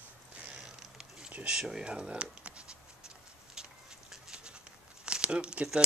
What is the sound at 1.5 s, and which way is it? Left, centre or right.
Speech, centre.